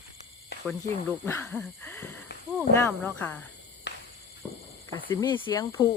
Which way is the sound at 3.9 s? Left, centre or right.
Left.